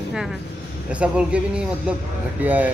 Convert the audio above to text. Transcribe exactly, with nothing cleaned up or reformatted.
हाँ हाँ। ऐसा बोल के भी नहीं, मतलब घटिया है।